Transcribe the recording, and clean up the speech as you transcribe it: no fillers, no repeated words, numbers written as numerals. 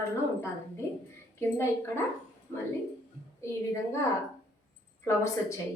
ఉంటుందండి. కింద ఇక్కడ మళ్ళీ ఈ విధంగా ఫ్లవర్స్ వచ్చాయి.